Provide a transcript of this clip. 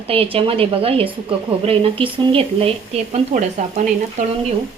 आता याच्यामध्ये बघा हे सुकं खोबरं आहे ना किसून घेतलं आहे, ते पण थोडंसं आपण आहे ना तळून घेऊ.